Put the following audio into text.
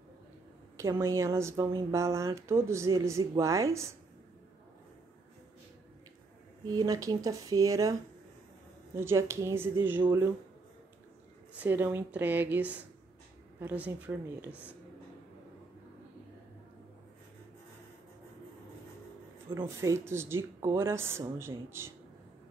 Que amanhã elas vão embalar todos eles iguais. E na quinta-feira, no dia 15 de julho, serão entregues para as enfermeiras. Foram feitos de coração, gente.